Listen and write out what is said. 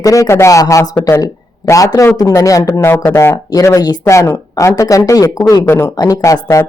దగ్గరే కదా ఆ హాస్పిటల్. రాత్రవుతుందని అంటున్నావు కదా, 20 ఇస్తాను, అంతకంటే ఎక్కువ ఇవ్వను అని కాస్త.